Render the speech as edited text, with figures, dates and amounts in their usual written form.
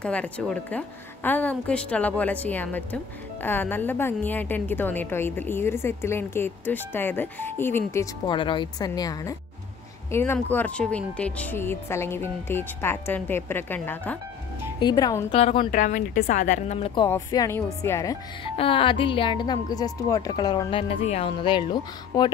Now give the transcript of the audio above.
ഒക്കെ വരച്ച് കൊടുക്കുക. അത് നമുക്ക് ഇഷ്ടമുള്ള പോലെ ചെയ്യാൻ പറ്റും. നല്ല ഭംഗിയായിട്ട് എനിക്ക് തോന്നിയിട്ടോ. ഇതിൽ ഈ ഒരു സെറ്റിൽ എനിക്ക് ഏറ്റവും ഇഷ്ടമായത് ഈ വിൻറ്റേജ് പോളറോയിഡ്സ് തന്നെയാണ്. ഇനി നമുക്ക് കുറച്ച് വിൻറ്റേജ് ഷീറ്റ്സ് അല്ലെങ്കിൽ വിൻറ്റേജ് പാറ്റേൺ പേപ്പറൊക്കെ ഉണ്ടാക്കാം. ഈ ബ്രൗൺ കളർ കൊണ്ടുവരാൻ വേണ്ടിയിട്ട് സാധാരണ നമ്മൾ കോഫിയാണ് യൂസ് ചെയ്യാറ്. അതില്ലാണ്ട് നമുക്ക് just water colour കൊണ്ട് തന്നെ ചെയ്യാവുന്നതേ ഉള്ളൂ. വാട്ടർ